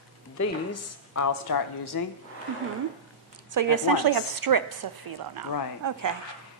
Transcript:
These I'll start using. So you essentially have strips of phyllo now. Right. Okay.